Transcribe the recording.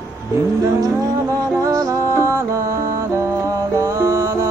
啦啦啦啦啦啦。